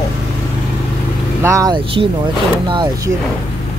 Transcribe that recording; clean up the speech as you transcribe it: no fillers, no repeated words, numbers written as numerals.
Nada de chino, esto no es nada de chino.